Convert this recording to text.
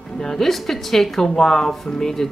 Now this could take a while for me to